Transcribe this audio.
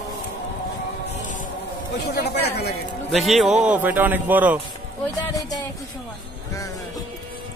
দেখি, ও এটা অনেক বড়। ওইটা আর এটা একই সমান। হ্যাঁ।